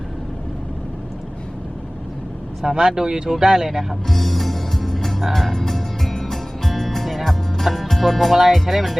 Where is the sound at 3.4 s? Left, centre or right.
Centre.